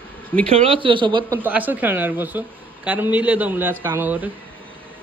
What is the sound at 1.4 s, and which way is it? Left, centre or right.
A woman's voice, centre.